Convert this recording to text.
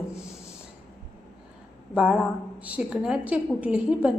बाळा, शिकण्याचे कुठलेही.